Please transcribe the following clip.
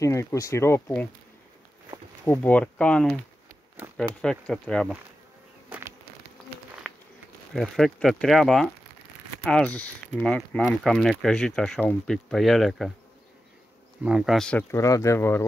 Cu siropul, cu borcanul, perfectă treaba. Perfectă treaba. Azi m-am cam necăjit așa un pic pe ele, că m-am cam săturat de.